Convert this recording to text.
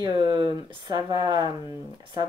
Ça va.